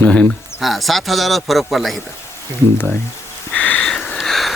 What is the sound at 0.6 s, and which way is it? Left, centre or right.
Speech, centre.